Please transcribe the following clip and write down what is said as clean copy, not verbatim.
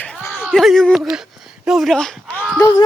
Ja nie mogę. Dobra, dobra.